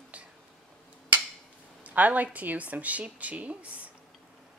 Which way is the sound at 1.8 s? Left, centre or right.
Right.